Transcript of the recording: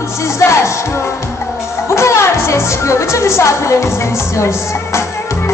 Sizler. Bu kadar bir ses çıkıyor. Bütün misafirlerimizden istiyoruz.